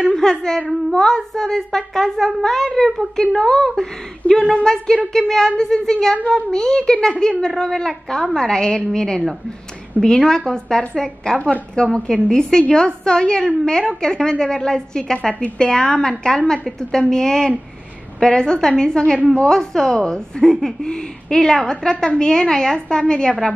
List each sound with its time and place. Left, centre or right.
0.1 s a woman's voice: centre